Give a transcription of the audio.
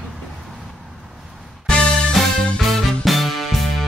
(no speech)